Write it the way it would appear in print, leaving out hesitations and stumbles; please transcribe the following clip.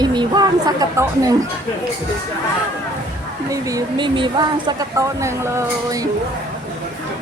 ไม่มีว่างสักกระโต๊ะหนึ่ง ไม่มีว่างสักกระโต๊ะหนึ่งเลย